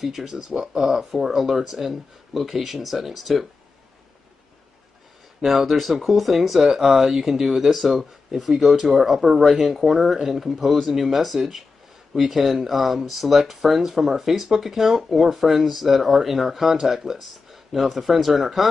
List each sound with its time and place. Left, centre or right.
0.0 s speech: centre
5.4 s speech: centre